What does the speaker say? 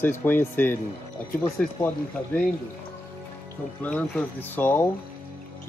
Vocês conhecerem. Aqui vocês podem estar vendo, são plantas de sol.